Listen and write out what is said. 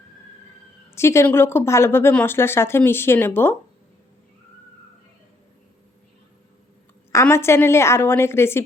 চিকেনগুলো খুব ভালোভাবে মশলার সাথে মিশিয়ে নেব। আমার চ্যানেলে আরও অনেক রেসিপি।